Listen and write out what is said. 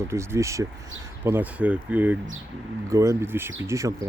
Tu jest 200 ponad gołębi, 250 ponad.